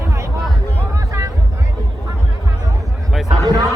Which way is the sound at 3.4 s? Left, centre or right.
Right.